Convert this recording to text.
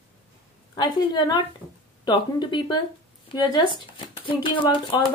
I feel you are not talking to people, you are just thinking about all